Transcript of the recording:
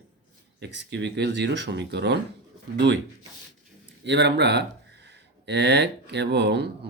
X cube equal 0, সমীকরণ 2। এবার আমরা 1 এবং